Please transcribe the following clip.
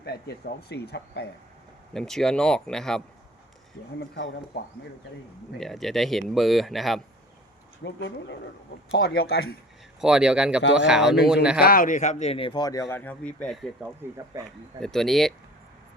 8724/8 น้ำเชื้อนอกนะครับ เดี๋ยวให้มันเข้าทางขวาไม่เราจะได้เห็น เดี๋ยวจะได้เห็นเบอร์นะครับ ลูกตัวนู้นพ่อเดียวกัน พ่อเดียวกันกับตัวขาวนู่นนะครับ 109นี่ครับนี่พ่อเดียวกันครับ V8724/8 แต่ตัวนี้